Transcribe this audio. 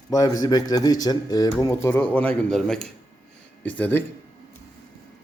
Bayağı bizi beklediği için bu motoru ona göndermek istedik.